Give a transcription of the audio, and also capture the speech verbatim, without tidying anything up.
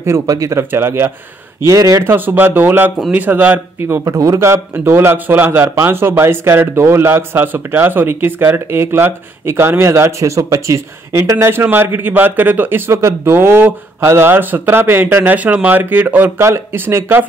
फिर ऊपर की तरफ चला गया। ये रेट था सुबह दो लाख उन्नीस हजार पठूर का, दो लाख सोलह हजार पाँच सौ, बाईस कैरेट दो लाख सात सौ पचास और इक्कीस कैरेट एक लाख इक्यानवे हजार छह सौ पच्चीस। इंटरनेशनल मार्केट की बात करें तो इस वक्त दो हजार सत्रह पे इंटरनेशनल मार्केट और कल इसने काफी।